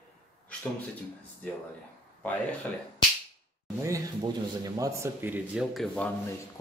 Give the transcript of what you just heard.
Что мы с этим сделали? Поехали! Мы будем заниматься переделкой ванной.